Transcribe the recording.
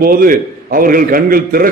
போது அவர்கள் கண்கள் திற.